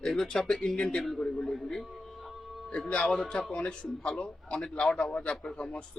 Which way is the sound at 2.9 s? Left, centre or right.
Left.